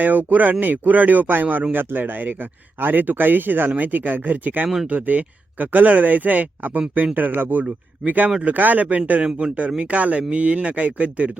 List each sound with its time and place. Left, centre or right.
0.0 s speech: right